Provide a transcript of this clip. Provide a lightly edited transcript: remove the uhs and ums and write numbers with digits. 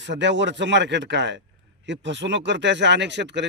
सध्या वरचं मार्केट काय, ही फसवणूक करते असे अनेक शेतकरी.